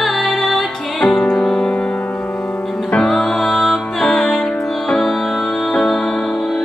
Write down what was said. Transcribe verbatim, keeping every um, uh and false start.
Light a candle and hope that it glows.